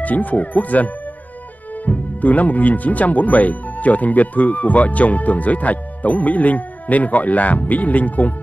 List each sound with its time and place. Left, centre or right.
0.0 s speech: left